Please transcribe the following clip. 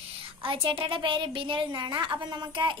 ചേട്ടയുടെ പേര് ബിനിൽ എന്നാണ്. അപ്പം നമുക്ക്